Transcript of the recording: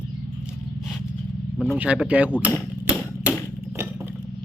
มันต้องใช้ประแจหุ่น